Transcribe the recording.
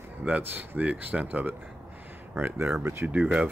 That's the extent of it right there, but you do have